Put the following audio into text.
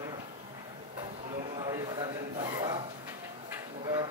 Sebelum mengawali pada dengan doa, semoga.